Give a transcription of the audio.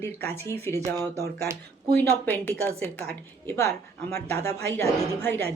কাছেই ফিরে যাওয়া দরকার। Queen of পেন্টিকালসের card. এবার আমার দাদা ভাইরা, দিদি ভাইরা।